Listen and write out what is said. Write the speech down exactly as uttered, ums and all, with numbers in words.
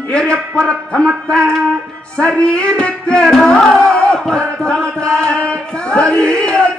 अरे प्रथम तै शरीर तेरा, प्रथम तै शरीर।